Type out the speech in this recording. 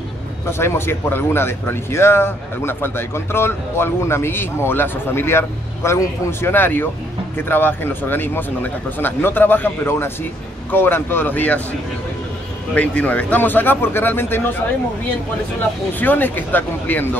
No sabemos si es por alguna desprolijidad, alguna falta de control o algún amiguismo o lazo familiar con algún funcionario que trabaja en los organismos en donde estas personas no trabajan, pero aún así cobran todos los días 29. Estamos acá porque realmente no sabemos bien cuáles son las funciones que está cumpliendo.